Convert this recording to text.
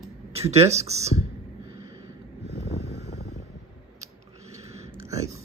Two discs. I